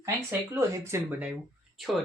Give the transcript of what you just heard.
કાંઈક સાયક્લોહેક્ઝેન બનાવ્યું છ.